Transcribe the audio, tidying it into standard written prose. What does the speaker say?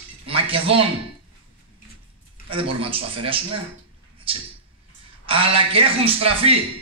Μακεδόν. Δεν μπορούμε να τους το αφαιρέσουμε, έτσι. Αλλά και έχουν στραφεί.